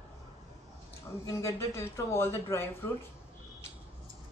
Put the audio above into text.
You can get the taste of all the dry fruits.